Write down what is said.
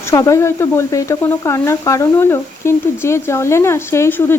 সবাই হয়তো বলবে এটা কোনো কান্নার কারণ হলো, কিন্তু যে জ্বলে না সেই শুধু।